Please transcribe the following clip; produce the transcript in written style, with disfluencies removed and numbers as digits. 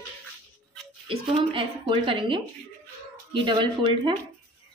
इसको हम ऐसे फोल्ड करेंगे, ये डबल फोल्ड है।